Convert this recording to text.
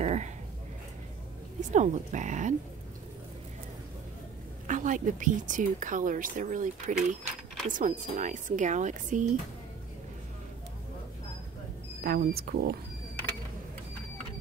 These don't look bad. I like the P2 colors. They're really pretty. This one's nice. Galaxy. That one's cool.